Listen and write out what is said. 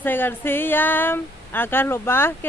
José García, a Carlos Vázquez.